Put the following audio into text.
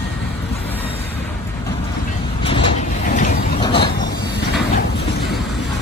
(no speech)